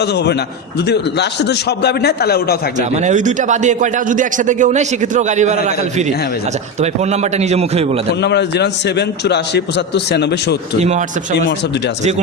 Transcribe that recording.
হবে না। যদি লাস্টে যদি সব গাভি নেয় তাহলে ওটাও থাকবে। মানে ওই দুইটা বাদিয়ে কয়টা যদি একসাথে কেউ নেয় সেক্ষেত্রেও গাড়ি ভাড়া রাখাল ফ্রি। হ্যাঁ ভাইজান। আচ্ছা, তো ভাই ফোন নাম্বারটা নিজে মুখেই বলে দেন। Phone number 0784759670। Imo WhatsApp সব আছে? ইমো হোয়াটসঅ্যাপ দুটো আছে। যে।